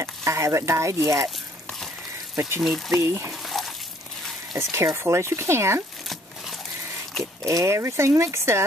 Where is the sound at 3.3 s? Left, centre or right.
Centre.